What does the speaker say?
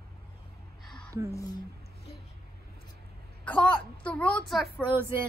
The roads are frozen.